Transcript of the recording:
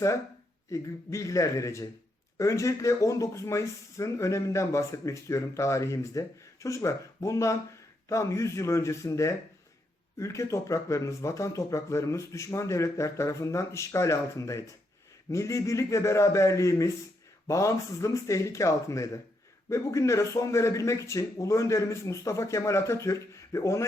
Bilgiler vereceğim. Öncelikle 19 Mayıs'ın öneminden bahsetmek istiyorum tarihimizde. Çocuklar, bundan tam 100 yıl öncesinde ülke topraklarımız, vatan topraklarımız düşman devletler tarafından işgal altındaydı. Milli birlik ve beraberliğimiz, bağımsızlığımız tehlike altındaydı. Ve bugünlere son verebilmek için Ulu Önderimiz Mustafa Kemal Atatürk ve ona